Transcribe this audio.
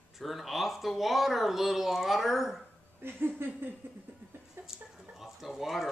Turn off the water, little otter. Turn off the water.